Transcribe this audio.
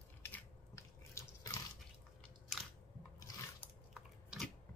(no speech)